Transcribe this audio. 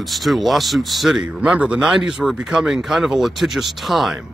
Too, Lawsuit City. Remember, the 90s were becoming kind of a litigious time.